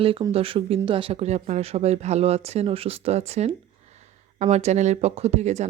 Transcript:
আলাইকুম দর্শকবৃন্দ, আশা করি আপনারা সবাই ভালো আছেন ও সুস্থ আছেন। আমার চ্যানেলের পক্ষ থেকে।